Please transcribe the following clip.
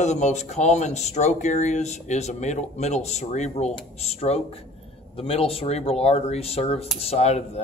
One of the most common stroke areas is a middle cerebral stroke. The middle cerebral artery serves the side of the